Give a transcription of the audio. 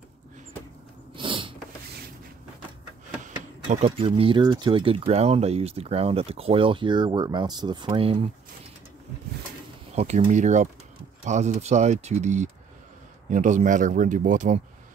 Hook up your meter to a good ground. I use the ground at the coil here where it mounts to the frame. Hook your meter up positive side to the, you know, it doesn't matter, we're gonna do both of them.